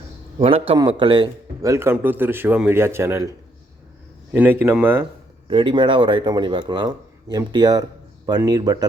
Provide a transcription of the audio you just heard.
வணக்கம் மக்களே, welcome to Thiru Siva media channel. இன்றைக்கி நம்ம ரெடிமேடாக ஒரு ஐட்டம் பண்ணி பார்க்கலாம். எம்டிஆர் பன்னீர் பட்டர்.